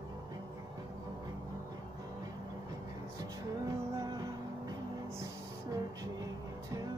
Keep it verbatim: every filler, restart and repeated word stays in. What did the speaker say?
'Cause true love is searching to.